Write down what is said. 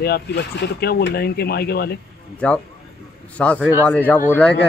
आपकी बच्ची को तो क्या बोल रहे हैं इनके मायके वाले? जब सासरे वाले जब बोल रहे कि।